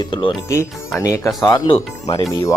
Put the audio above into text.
చేతిలోనికి అనేక సార్లు మరి మీ.